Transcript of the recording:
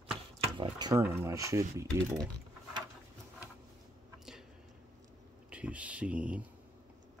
So if I turn them, I should be able to see.